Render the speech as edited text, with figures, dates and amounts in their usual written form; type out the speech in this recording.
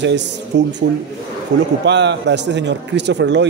Es full, full, full ocupada. Para este señor Christopher Lloyd.